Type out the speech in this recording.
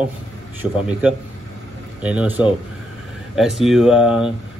Shofar maker. And also, as you